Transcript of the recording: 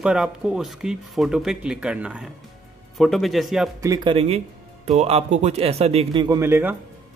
पर आपको उसकी फ़ोटो पे क्लिक करना है। फ़ोटो पे जैसे ही आप क्लिक करेंगे तो आपको कुछ ऐसा देखने को मिलेगा।